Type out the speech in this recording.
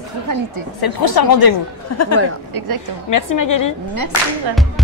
Totalité. C'est le prochain rendez-vous. Voilà, exactement. Merci Magali. Merci.